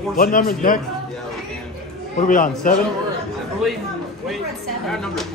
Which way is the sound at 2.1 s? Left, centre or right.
Left.